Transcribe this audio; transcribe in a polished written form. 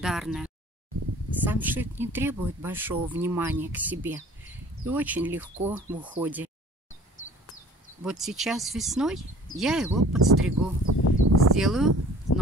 Ударная. Самшит не требует большого внимания к себе и очень легко в уходе. Вот сейчас весной я его подстригу, сделаю.